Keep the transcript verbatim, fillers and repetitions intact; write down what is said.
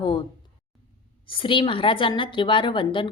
आहोत. श्री महाराजांना त्रिवार वंदन.